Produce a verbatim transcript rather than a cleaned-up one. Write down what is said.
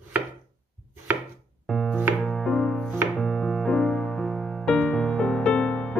(no speech)